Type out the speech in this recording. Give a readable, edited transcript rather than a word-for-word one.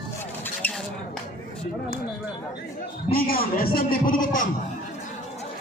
B ground SMT Pudukuppam.